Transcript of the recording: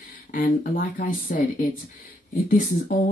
And like I said, this is all